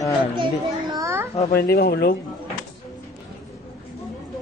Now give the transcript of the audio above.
Hindi. Mo? Oh, pa hindi mahulog.